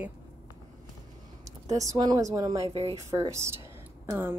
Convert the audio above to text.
This one was one of my very first.